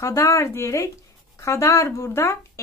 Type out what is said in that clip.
Kadar diyerek kadar burada.